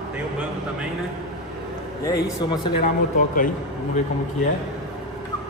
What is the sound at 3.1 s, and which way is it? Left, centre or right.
Speech, left.